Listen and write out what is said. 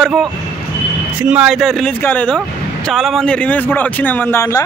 వరకు సినిమా అయితే రిలీజ్ కాలేదు. చాలామంది రివ్యూస్ కూడా వచ్చినాయి మన దాంట్లో.